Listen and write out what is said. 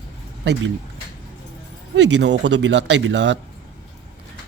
Ay, bil. Uy, Ginoo ko do bilat. Ay, bilat.